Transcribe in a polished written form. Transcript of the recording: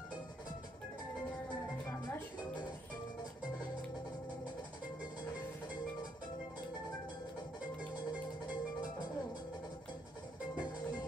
And I got mushrooms. Oh.